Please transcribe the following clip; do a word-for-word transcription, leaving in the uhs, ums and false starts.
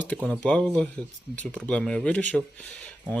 Пластику наплавило, цю проблему я вирішив. От.